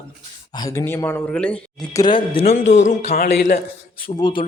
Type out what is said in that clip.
ஆக கண்ணியமானவர்களே, திக்ரை தினந்தோறும் காலையில் சுபு.